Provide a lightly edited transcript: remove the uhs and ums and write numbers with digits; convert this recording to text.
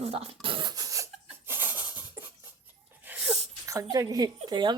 갑자기 대한.